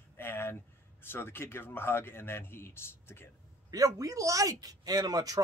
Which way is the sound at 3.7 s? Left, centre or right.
Right.